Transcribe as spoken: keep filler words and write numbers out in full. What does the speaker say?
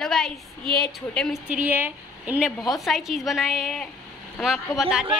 Hello guys, ये छोटे मिस्त्री है, इनने बहुत सारी चीज़ बनाए हैं, हम आपको बताते हैं।